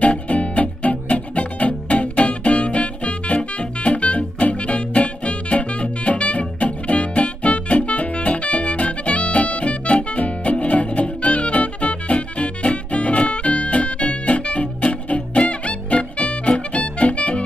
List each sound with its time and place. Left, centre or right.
0.0 s music: left